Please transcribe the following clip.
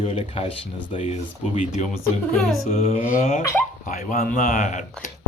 Ile karşınızdayız. Bu videomuzun konusu hayvanlar.